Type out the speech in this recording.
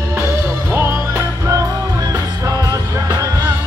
There's a warm wind blowing, the stars are shining.